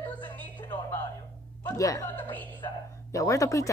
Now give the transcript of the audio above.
Yeah. Yeah, where's the pizza?